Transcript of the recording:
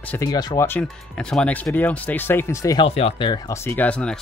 So thank you guys for watching. Until my next video, stay safe and stay healthy out there. I'll see you guys in the next